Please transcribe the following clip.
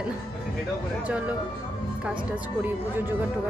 না। চলো কাজ টাজ করি, পুজোর জোগাড় টোগাড়।